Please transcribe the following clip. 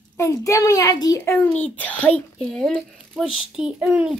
And then we have the Oni Titan, which the Oni